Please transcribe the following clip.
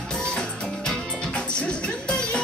Sırtında.